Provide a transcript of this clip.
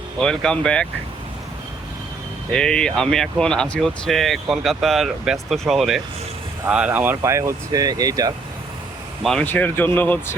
Welcome back. এই আমি এখন আছি হচ্ছে কলকাতার ব্যস্ত শহরে, আর আমার পায়ে হচ্ছে এইটা। মানুষের জন্য হচ্ছে।